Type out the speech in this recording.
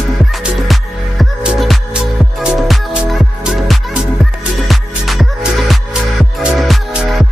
(no speech)